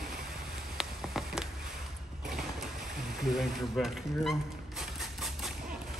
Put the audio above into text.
Good anchor back here.